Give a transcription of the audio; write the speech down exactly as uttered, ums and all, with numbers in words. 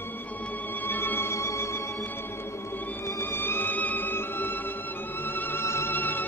(no speech)